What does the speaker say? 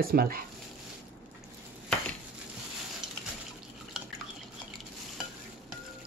ملح.